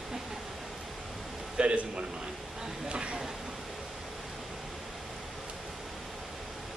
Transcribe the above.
That isn't one of mine.